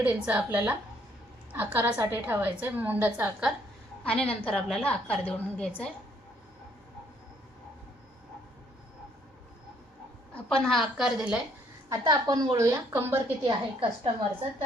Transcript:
Inch आपल्याला आकारासाठी ठेवायचं आहे, मोंडाचा आकार, आणि नंतर आपल्याला आकार देऊन घ्यायचा आहे. आपण हा आकार दिलाय. आता आपण वळूया कंबर किती आहे कस्टमरचा. तर